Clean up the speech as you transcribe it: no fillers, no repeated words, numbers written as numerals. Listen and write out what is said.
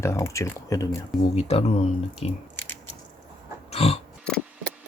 억지로 구겨두면 목이 따로 노는 느낌.